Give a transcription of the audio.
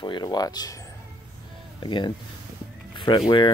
For you to watch. Again, fretware